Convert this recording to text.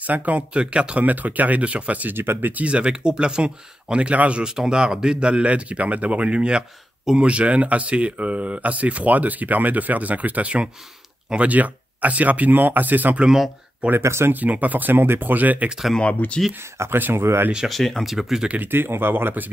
54 mètres carrés de surface, si je dis pas de bêtises, avec au plafond en éclairage standard des dalles LED qui permettent d'avoir une lumière homogène, assez froide, ce qui permet de faire des incrustations, on va dire, assez rapidement, assez simplement pour les personnes qui n'ont pas forcément des projets extrêmement aboutis. Après, si on veut aller chercher un petit peu plus de qualité, on va avoir la possibilité